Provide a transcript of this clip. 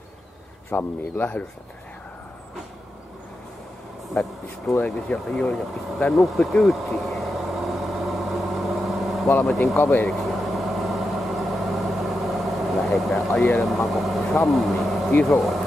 Sammiin lähdössä tässä. Mättis tuleekin sieltä jo ja pistetään nuppi kyytiin Valmetin kaveriksi. Lähdetään ajelemaan kohti Sammiin kisoja.